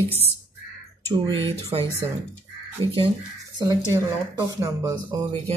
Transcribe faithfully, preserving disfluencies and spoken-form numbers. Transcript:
Six two eight five seven. We can select a lot of numbers or we can.